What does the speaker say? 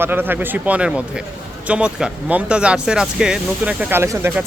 পাটাটা থাকবে শিপনের মধ্যে, চমৎকার। মমতাজ আর্টসের আজকে নতুন একটা কালেকশন দেখাচ্ছি।